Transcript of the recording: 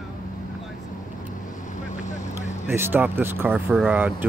They stopped this car for